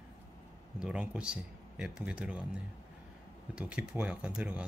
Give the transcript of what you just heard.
노란 꽃이 예쁘게 들어갔네요. 또 기포가 약간 들어가.